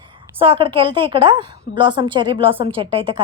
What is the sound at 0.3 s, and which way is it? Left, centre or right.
A woman's voice, right.